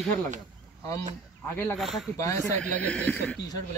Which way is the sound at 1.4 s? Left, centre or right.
Left.